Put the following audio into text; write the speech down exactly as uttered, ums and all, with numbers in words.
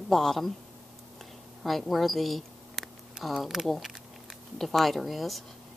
Bottom, right where the uh, little divider is.